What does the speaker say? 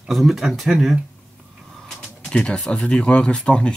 Also mit Antenne geht das. Also die Röhre ist doch nicht.